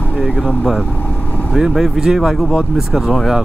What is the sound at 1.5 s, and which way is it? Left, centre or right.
Speech, centre.